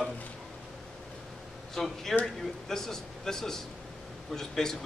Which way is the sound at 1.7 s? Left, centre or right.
Centre.